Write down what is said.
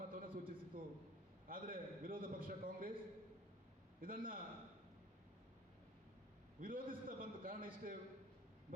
ಮತವನ್ನು ಸೂಚಿಸಿತು. ಆದರೆ ವಿರೋಧ ಪಕ್ಷ ಕಾಂಗ್ರೆಸ್ ಇದನ್ನ ವಿರೋಧಿಸ್ತಾ ಬಂದ ಕಾರಣ ಇಷ್ಟೇ.